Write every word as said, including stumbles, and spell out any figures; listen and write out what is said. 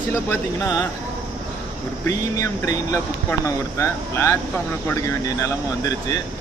ஆக்சுவலாக பார்த்தீங்கன்னா ஒரு ப்ரீமியம் ட்ரெயினில் புக் பண்ண ஒருத்தன் பிளாட்ஃபார்மில் கொடுக்க வேண்டிய நிலமை வந்துருச்சு.